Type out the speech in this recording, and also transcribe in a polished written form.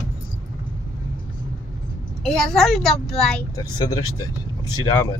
Já jsem dobrý. Tak se drž teď a přidáme.